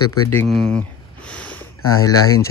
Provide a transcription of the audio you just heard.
Pwedeng hilahin.